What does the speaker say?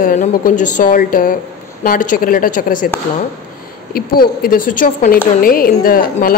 நம்ம கொஞ்சம் சால்ட்டு, நாட்டு சக்கரை இல்லாட்டா சக்கரை சேர்த்துக்கலாம். இப்போது இதை சுவிட்ச் ஆஃப் பண்ணிட்டோன்னே இந்த.